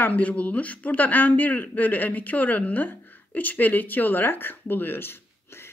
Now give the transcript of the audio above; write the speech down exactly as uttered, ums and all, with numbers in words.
M bir bulunur. Buradan M bir bölü M iki oranını üç bölü iki olarak buluyoruz.